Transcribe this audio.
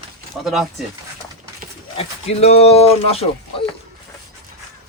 কতটা হচ্ছে? 1 কিলো 900। ওই।